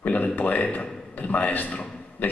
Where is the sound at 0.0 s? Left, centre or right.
Left.